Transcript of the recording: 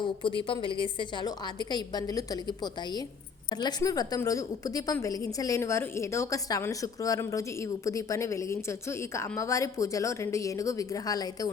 ఉప్పు దీపం వెలిగిస్తే చాలు, ఆర్థిక ఇబ్బందులు తొలగిపోతాయి. వరలక్ష్మి వ్రతం రోజు ఉప్పు దీపం వెలిగించలేని వారు ఏదో ఒక శ్రావణ శుక్రవారం రోజు ఈ ఉప్పు దీపాన్ని వెలిగించవచ్చు. ఇక అమ్మవారి పూజలో 2 ఏనుగు విగ్రహాలు అయితే.